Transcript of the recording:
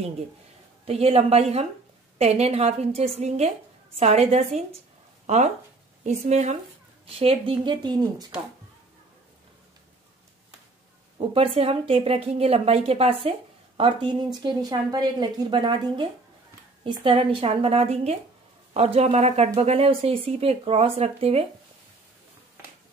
देंगे। तो ये लंबाई हम 10.5 इंचेस लेंगे, 10.5 इंच, और इसमें हम शेप देंगे 3 इंच का। ऊपर से हम टेप रखेंगे लंबाई के पास से और 3 इंच के निशान पर एक लकीर बना देंगे, इस तरह निशान बना देंगे। और जो हमारा कट बगल है उसे इसी पे क्रॉस रखते हुए।